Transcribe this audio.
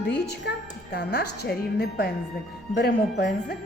Водичка та наш чарівний пензлик. Беремо пензлик.